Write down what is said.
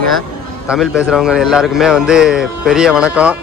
தமிழ் பேசுகிறவங்க எல்லாருக்குமே வந்து பெரிய வணக்கம்.